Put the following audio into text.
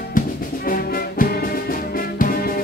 (no speech)